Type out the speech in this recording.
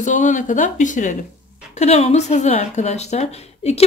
Olana kadar pişirelim. Kremamız hazır arkadaşlar. 2